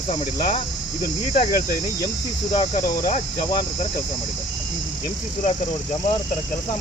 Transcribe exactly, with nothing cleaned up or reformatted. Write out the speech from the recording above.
ಕೆಲಸ ಮಾಡಿಲ್ಲ. ಇದು ನೀಟಾಗಿ ಹೇಳ್ತಾ ಇದ್ದೀನಿ, ಎಂ ಸಿ ಸುಧಾಕರ್ ಅವರ ಜವಾನ್ರ ಥರ ಕೆಲಸ ಮಾಡಿದ್ದಾರೆ. ಎಂ ಸಿ ಸುಧಾಕರ್ ಅವರ ಜವಾನ್ ಥರ ಕೆಲಸ.